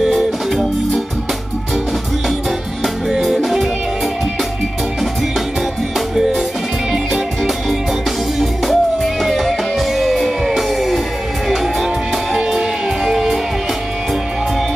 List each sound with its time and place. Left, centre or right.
5.9 s music: centre
8.6 s music: centre
12.4 s music: centre